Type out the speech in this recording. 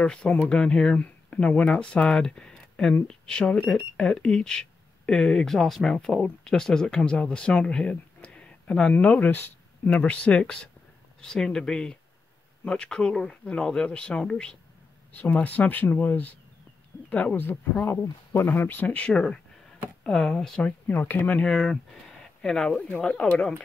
Thermal gun here, and I went outside and shot it at each exhaust manifold just as it comes out of the cylinder head. And I noticed number 6 seemed to be much cooler than all the other cylinders. So my assumption was that was the problem. Wasn't 100% sure. So I came in here and I would